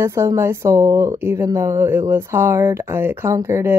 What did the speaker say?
Of my soul, even though it was hard, I conquered it.